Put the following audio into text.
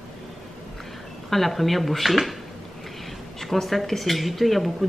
Prends la première bouchée. Je constate que c'est juteux, il y a beaucoup